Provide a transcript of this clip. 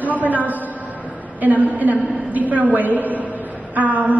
Helping us in a different way.